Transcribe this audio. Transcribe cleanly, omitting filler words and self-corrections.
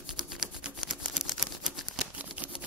(no speech)